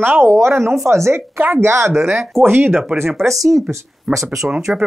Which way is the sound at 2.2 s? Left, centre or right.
Right.